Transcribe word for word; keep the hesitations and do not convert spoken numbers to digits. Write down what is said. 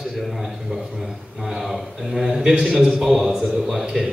The other night, coming back from a night out, and uh, have you ever seen those bollards that look like kids?